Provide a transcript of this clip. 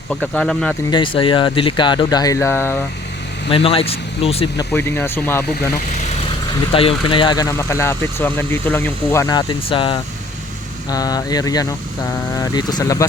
Pagkakalam natin guys ay delikado dahil may mga explosive na pwedeng sumabog ano. Hindi tayo pinayagan na makalapit. So hanggang dito lang yung kuha natin sa area no, dito sa labas.